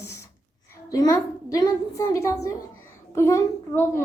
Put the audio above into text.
Duymadıysan biraz bugün Roblox.